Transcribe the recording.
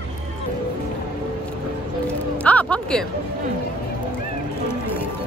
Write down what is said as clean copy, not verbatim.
Ah, pumpkin.